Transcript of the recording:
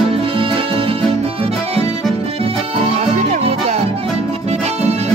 Así me gusta.